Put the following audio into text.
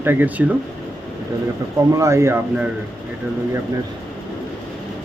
ট্যাগের ছিল। এটা হলো আপনার কমলা, আপনার এটা হলো গিয়ে আপনার।